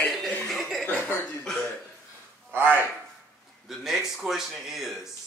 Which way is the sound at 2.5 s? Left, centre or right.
Right.